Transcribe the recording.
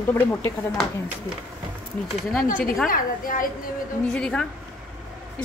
तो बड़े मोटे खतरनाक हैं इसके नीचे से ना, नीचे दिखा, नीचे दिखा।